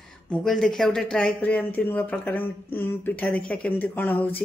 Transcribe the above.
ମୁଁ କହିଲି ଦେଖିବା ଗୋଟେ ଟ୍ରାଏ କରିବା, ଏମିତି ନୂଆ ପ୍ରକାର ପିଠା ଦେଖିବା କେମିତି କ'ଣ ହେଉଛି।